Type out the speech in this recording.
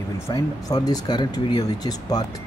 You will find for this current video, which is part